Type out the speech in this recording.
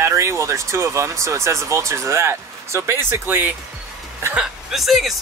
Battery, well, there's two of them, so it says the voltage of that. So basically, this thing is